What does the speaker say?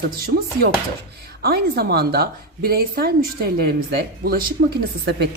Satışımız yoktur. Aynı zamanda bireysel müşterilerimize bulaşık makinesi sepetleri